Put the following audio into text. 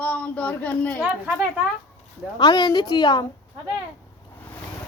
আমার দরকার নেই। আর খাবে তা? আমি এনে দিচ্ছি আম। খাবে?